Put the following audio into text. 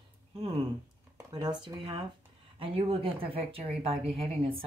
What else do we have? And you will get the victory by behaving in